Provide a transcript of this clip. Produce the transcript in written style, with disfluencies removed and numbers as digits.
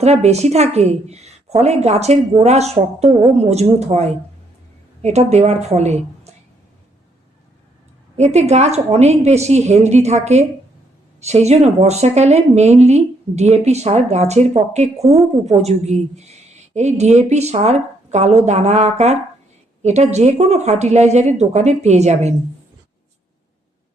বেশি থাকে, ফলে গাছের গোড়া শক্ত ও মজবুত হয়। এটা দেওয়ার ফলে এতে গাছ অনেক বেশি হেলদি থাকে। সেই জন্য বর্ষাকালে মেইনলি ডিএপি সার গাছের পক্ষে খুব উপযোগী। এই ডিএপি সার কালো দানা আকার, এটা যে কোনো ফার্টিলাইজারের দোকানে পেয়ে যাবেন।